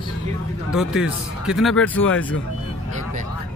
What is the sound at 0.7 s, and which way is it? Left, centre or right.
A man's voice, centre.